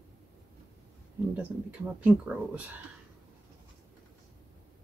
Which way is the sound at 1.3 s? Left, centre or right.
Centre.